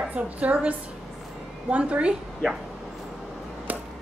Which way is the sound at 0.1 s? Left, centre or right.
Right.